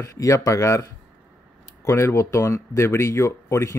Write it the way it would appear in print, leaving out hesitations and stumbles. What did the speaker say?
y apagar con el botón de brillo original.